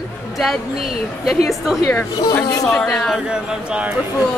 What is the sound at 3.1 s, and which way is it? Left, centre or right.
Speech, centre.